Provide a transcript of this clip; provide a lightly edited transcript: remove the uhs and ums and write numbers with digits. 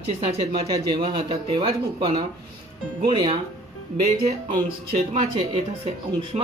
25ના છેદમાં 4 જેવા હતા તેવા જ મૂકવાના, ગુણ્યા 2 જે અંશ છેદમાં છે એ થશે અંશમાં.